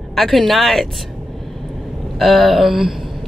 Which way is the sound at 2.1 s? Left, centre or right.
Centre.